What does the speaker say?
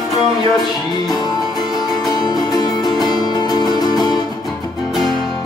From your cheeks.